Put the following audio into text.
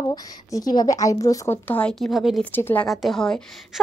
যে কীভাবে আইব্রোস করতে হয়, কীভাবে লিপস্টিক লাগাতে হয়।